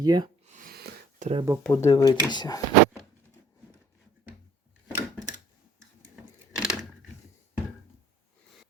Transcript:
Є. Треба подивитися.